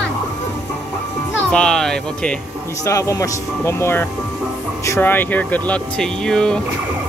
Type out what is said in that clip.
No. 5. Okay. You still have one more try here. Good luck to you.